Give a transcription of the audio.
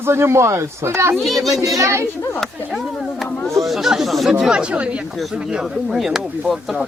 Занимаюсь. Ні, ні, ні. Два чоловіка. Не, ну, по.